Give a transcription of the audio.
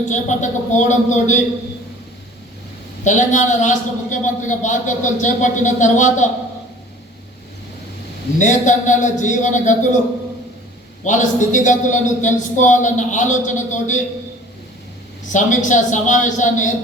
చేపట్టకపోవడంతో తెలంగాణ రాష్ట్ర ముఖ్యమంత్రిగా బాధ్యతలు చేపట్టిన తర్వాత నేతన్నల జీవన గతులు, వాళ్ళ స్థితిగతులను తెలుసుకోవాలన్న ఆలోచనతోటి సమీక్షా సమావేశాన్ని.